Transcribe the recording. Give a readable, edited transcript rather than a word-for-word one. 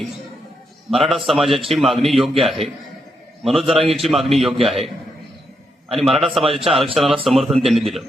मराठा समाजाची मागणी योग्य आहे, मनोज जरांगेची मागणी योग्य आहे आणि मराठा समाजाच्या आरक्षणाला समर्थन त्यांनी दिलं.